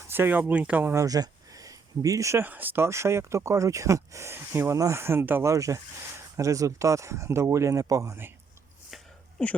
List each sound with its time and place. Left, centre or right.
0.1 s speech: right
1.0 s a sound: right
2.4 s speech: right
5.5 s speech: right
9.4 s speech: centre